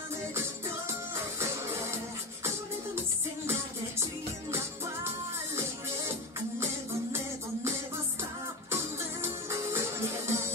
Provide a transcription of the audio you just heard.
아무래도 네 생각에 취했나 봐. I never never never stop.